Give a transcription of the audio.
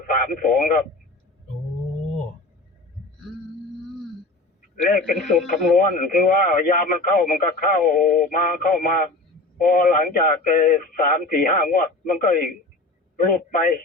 32 ครับ โอ้ เลขเป็นสูตรคำนวณ คือว่ายามมันเข้ามันก็เข้ามาเข้ามา พอหลังจาก 3 4 5 งวด มันก็หลุดไป